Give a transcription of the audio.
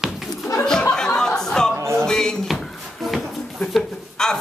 She cannot stop moving.